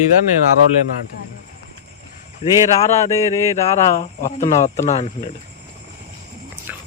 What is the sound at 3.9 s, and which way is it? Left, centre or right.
Speech, left.